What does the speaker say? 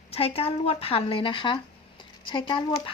ใช้ก้านลวดพันเลยนะคะ ใช้ก้านลวด